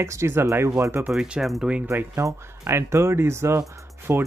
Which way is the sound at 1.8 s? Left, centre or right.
Right.